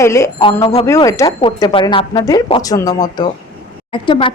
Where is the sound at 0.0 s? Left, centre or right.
Centre.